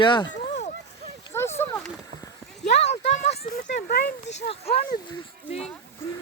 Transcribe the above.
Ja. So. Soll ich so machen? Ja, und dann machst du mit deinen Beinen dich nach vorne boosten.